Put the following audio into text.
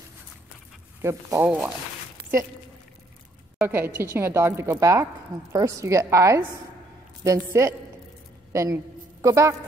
Good boy. Sit. Okay, teaching a dog to go back. First you get eyes, then sit, then go back.